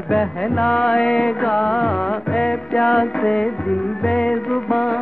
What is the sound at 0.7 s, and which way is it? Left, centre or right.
Music, centre.